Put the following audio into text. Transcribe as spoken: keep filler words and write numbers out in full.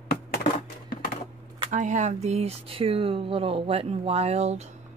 I have these two little Wet n Wild.